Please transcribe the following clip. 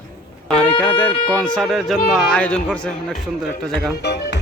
আর এখানে কনসার্টের জন্য আয়োজন করছে, অনেক সুন্দর একটা জায়গা।